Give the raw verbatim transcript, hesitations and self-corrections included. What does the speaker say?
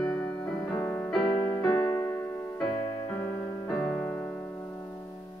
(no speech)